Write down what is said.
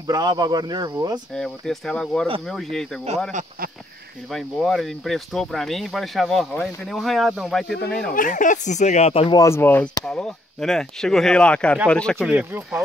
Bravo agora, nervoso. É, vou testar ela agora do meu jeito agora. Ele vai embora, ele emprestou pra mim, pode deixar, ó, não tem nenhum arranhado não, vai ter também não, viu? Sossegado, tá em boas mãos. Falou? Nené, chega o rei lá, cara, pode deixar comigo. Viu? Falou?